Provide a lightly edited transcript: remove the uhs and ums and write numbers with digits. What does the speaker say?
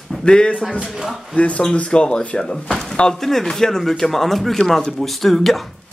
Det är som det ska vara i fjällen. Alltid nere vid fjällen brukar man, annars brukar man alltid bo i stuga.